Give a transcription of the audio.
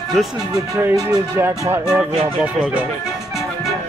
This is the craziest jackpot ever on Buffalo Go.